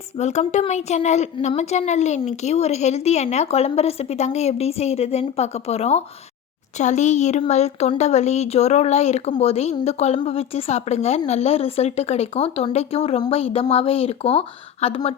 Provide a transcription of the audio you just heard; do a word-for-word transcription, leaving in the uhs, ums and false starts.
Welcome to my channel. நம்ம சேனலில் இன்றைக்கி ஒரு ஹெல்த்தியான குழம்பு ரெசிபி தாங்க எப்படி செய்கிறதுன்னு பார்க்க போகிறோம். சளி, இருமல், தொண்டை வலி, ஜுரம்லாம் இருக்கும்போது இந்த குழம்பு வச்சு சாப்பிடுங்க, நல்ல ரிசல்ட்டு கிடைக்கும். தொண்டைக்கும் ரொம்ப இதமாகவே இருக்கும். அது மட்டும்.